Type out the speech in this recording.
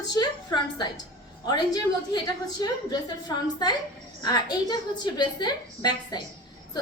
হচ্ছে front side, অরেঞ্জের মধ্যে এটা হচ্ছে ড্রেসের ফ্রন্ট সাইড, আর এইটা হচ্ছে ড্রেসের ব্যাক সাইড। তো